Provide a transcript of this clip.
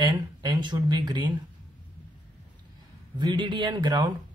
N should be green. VDD and ground.